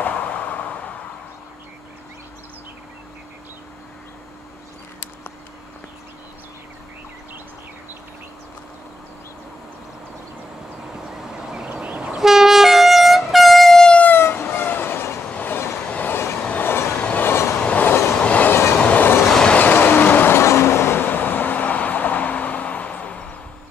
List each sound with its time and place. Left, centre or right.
0.0 s a sound: left
11.5 s vehicle: centre
12.2 s vehicle: centre
14.1 s train: left
16.6 s train: left
17.0 s train: left
17.3 s train: left
17.6 s train: left
19.3 s train: centre
19.6 s train: left
20.3 s vehicle: left